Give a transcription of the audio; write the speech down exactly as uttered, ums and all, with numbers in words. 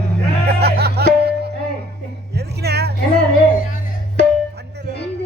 ஏய், என்னது?